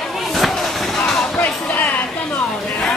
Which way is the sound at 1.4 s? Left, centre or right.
Left.